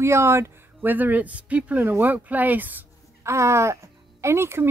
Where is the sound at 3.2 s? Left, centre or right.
Right.